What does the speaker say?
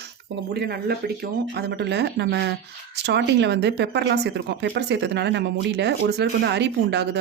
உங்கள் முடியில் நல்லா பிடிக்கும். அது மட்டும் இல்லை, நம்ம ஸ்டார்டிங்கில் வந்து பெப்பர்லாம் சேர்த்துருக்கோம். பெப்பர் சேர்த்ததுனால நம்ம முடியல ஒரு சிலருக்கு வந்து அரிப்பு உண்டாகுது.